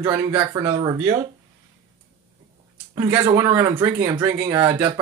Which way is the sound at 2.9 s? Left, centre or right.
Centre.